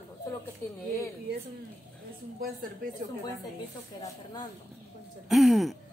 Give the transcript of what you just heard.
Eso es lo que tiene él. Y es un buen servicio. Es un buen servicio que da Fernando.